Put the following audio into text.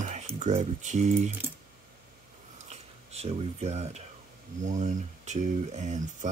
You grab your key. So we've got 1, 2, and 5.